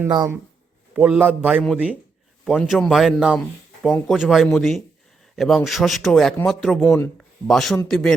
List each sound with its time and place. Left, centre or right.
0.0 s a man's voice: centre
6.8 s speech: centre
7.2 s a sound: centre
7.9 s speech: centre